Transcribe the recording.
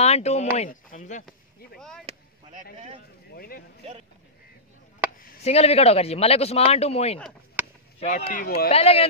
To Moin. Single wicket होगा जी। Malik Usman to Moin. पहले गेंद।